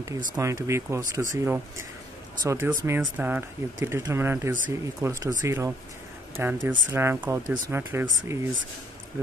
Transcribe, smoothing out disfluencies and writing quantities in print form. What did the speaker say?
Is going to be equals to 0. So this means that if the determinant is equals to 0, then this rank of this matrix is